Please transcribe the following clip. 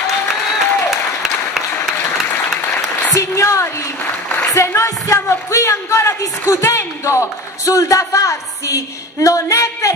Signori, se noi stiamo qui ancora discutendo sul da farsi, non è